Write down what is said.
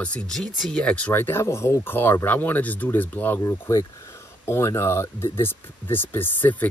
See, GTX, right? They have a whole card, but I want to just do this blog real quick on this specific.